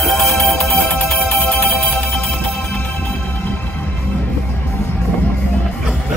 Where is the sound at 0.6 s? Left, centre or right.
Left.